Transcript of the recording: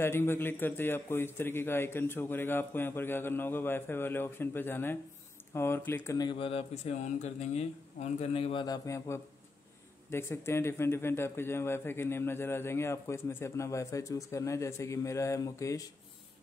Setting पर click करते ही आपको इस तरीके का आइकन शो करेगा। आपको यहाँ पर क्या करना होगा, वाईफाई वाले ऑप्शन पर जाना है और क्लिक करने के बाद आप इसे ऑन कर देंगे। ऑन करने के बाद आप यहाँ पर देख सकते हैं different different type के जो है वाईफाई के नेम नज़र आ जाएंगे। आपको इसमें से अपना वाईफाई चूज़ करना है, जैसे कि मेरा है मुकेश।